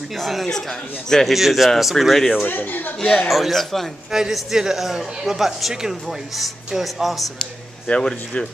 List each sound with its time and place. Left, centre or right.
0.1 s speech: centre
1.2 s speech: centre
2.4 s speech: left
3.0 s speech: centre
3.3 s speech: centre
4.1 s a man's voice: centre
7.8 s speech: left
8.1 s speech: centre